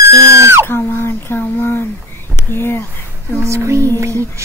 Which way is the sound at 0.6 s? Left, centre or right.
Left.